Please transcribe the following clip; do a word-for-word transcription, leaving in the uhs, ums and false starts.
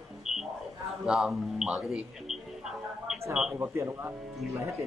Giờ mở cái gì? Sao anh có tiền không ạ? Lấy hết tiền.